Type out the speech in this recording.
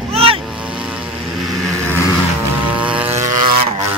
Hoy!